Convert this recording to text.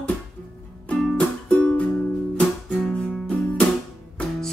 (no speech)